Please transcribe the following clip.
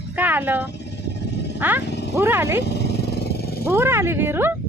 का आलं? आ, भूर आली, भूर आली वीरू.